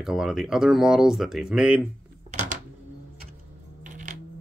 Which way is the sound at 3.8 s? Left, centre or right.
Right.